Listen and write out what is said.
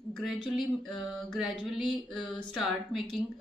Gradually start making.